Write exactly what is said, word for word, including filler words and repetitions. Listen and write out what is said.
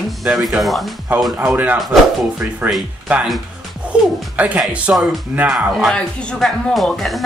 There we go. Hold, holding out for that four three three. Bang. Whew. Okay, so now. No, because you'll get more. Get the